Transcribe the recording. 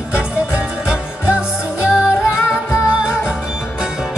Castelvetrano, no signora no.